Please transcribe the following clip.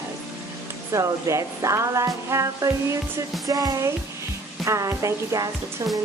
So that's all I have for you today. I thank you guys for tuning